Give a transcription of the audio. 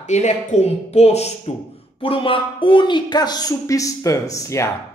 Ele é composto por uma única substância.